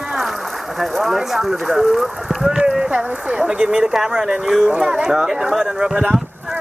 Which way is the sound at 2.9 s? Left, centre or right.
Right.